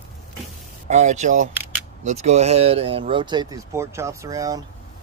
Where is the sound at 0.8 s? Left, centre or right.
Right.